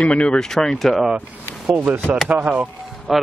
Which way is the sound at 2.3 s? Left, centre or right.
Right.